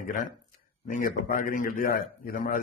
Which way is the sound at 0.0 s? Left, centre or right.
Left.